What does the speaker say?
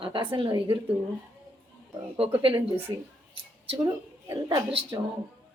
ఆకాశంలో ఎగురుతూ కుక్క పిల్లని చూసి, చూడు ఎంత అదృష్టం.